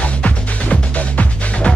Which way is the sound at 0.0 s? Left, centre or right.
Left.